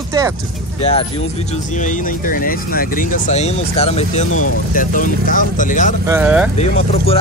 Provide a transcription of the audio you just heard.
Teto. Já vi uns videozinhos aí na internet, na gringa saindo, os caras metendo tetão no carro, tá ligado? Aham. Dei uma procurada.